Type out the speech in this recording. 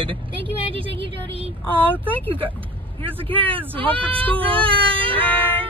Thank you, Angie. Thank you, Jody. Oh, thank you guys. Here's the kids home from school. Hey.